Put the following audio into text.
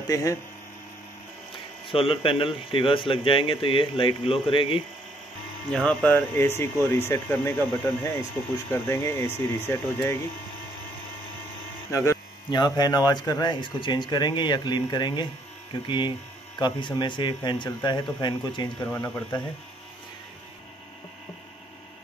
हैं। Solar panel reverse लग जाएंगे तो ये लाइट ग्लो करेगी। यहाँ पर एसी को रीसेट करने का बटन है, इसको पुश कर देंगे, एसी रीसेट हो जाएगी। अगर यहाँ फ़ैन आवाज़ कर रहा है, इसको चेंज करेंगे या क्लीन करेंगे, क्योंकि काफ़ी समय से फ़ैन चलता है तो फ़ैन को चेंज करवाना पड़ता है।